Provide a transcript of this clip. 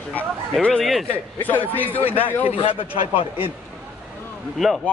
It really is. Okay, so if he's doing that, can he have the tripod in? No.